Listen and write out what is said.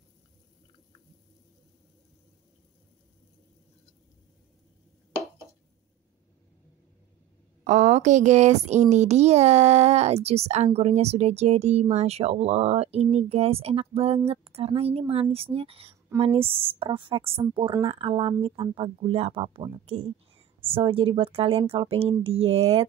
Oke guys, ini dia jus anggurnya sudah jadi. Masya Allah, ini guys enak banget karena ini manisnya manis perfect, sempurna, alami, tanpa gula apapun. Oke, so jadi buat kalian kalau pengen diet.